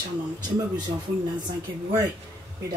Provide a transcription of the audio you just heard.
Channel no kyɛ ma abusuafoɔ nyinaa nsa nka bi. Why? Meda.